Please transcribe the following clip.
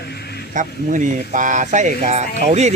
ครับมื้อนี้ปลาไส้กับเขาดี